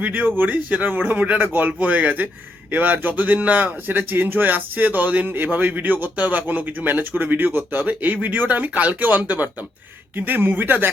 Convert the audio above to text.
Video করি সেটার মোটামুটি একটা গল্প হয়ে গেছে। এবার যতদিন না সেটা চেঞ্জ হয়ে আসছে ততদিন এভাবেই ভিডিও করতে হবে বা কোনো কিছু ম্যানেজ করে ভিডিও করতে হবে। এই ভিডিওটা আমি কালকেও আনতে পারতাম, কিন্তু এই মুভিটা।